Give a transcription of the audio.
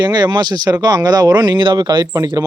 எங்கே எம்எஸ்எஸ் இருக்கோ அங்கே தான் வரும். நீங்கள் தான் போய் கலெக்ட் பண்ணிக்கிற.